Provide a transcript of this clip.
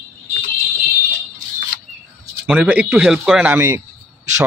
মনির ভাই একটু হেল্প করেন, আমি।